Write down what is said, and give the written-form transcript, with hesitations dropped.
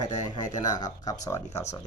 ไฮ่แต่นาครับ ครับ สวัสดีครับ สวัสดี